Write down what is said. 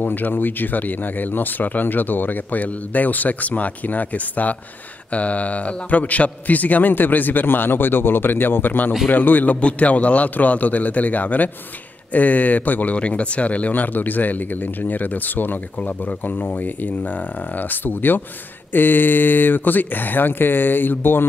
Buon Gianluigi Farina, che è il nostro arrangiatore, che poi è il Deus ex machina che sta proprio ci ha fisicamente presi per mano, poi dopo lo prendiamo per mano pure a lui e lo buttiamo dall'altro lato delle telecamere. E poi volevo ringraziare Leonardo Riselli, che è l'ingegnere del suono che collabora con noi in studio, e così anche il buon